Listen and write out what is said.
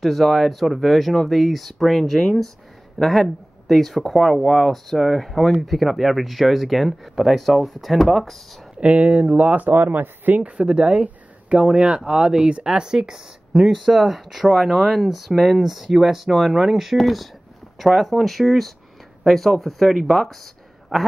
Desired sort of version of these brand jeans, and I had these for quite a while, so I won't be picking up the Average Joe's again, but they sold for 10 bucks. And last item I think for the day going out are these Asics Noosa Tri 9s men's US 9 running shoes, triathlon shoes. They sold for 30 bucks. I